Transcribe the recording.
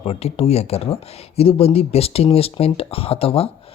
Property 2 ಏಕರು. ಇದು ಬಂದು best investment ಅಥವಾ.